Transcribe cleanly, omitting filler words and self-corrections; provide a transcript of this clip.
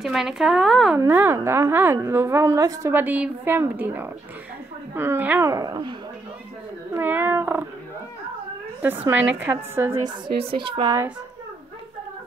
Meine Katze. Na, hallo, warum läufst du über die Fernbedienung? Miau. Miau. Das ist meine Katze, sie ist süß, ich weiß.